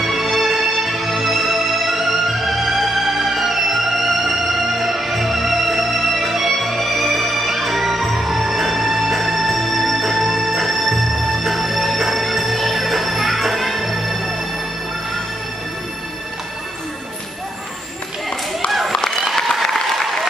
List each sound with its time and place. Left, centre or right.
0.0 s music: centre
18.9 s a sound: centre
19.3 s applause: centre